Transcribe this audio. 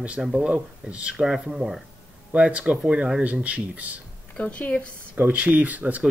Comments down below and subscribe for more. Let's go 49ers and Chiefs. Go Chiefs. Go Chiefs. Let's go.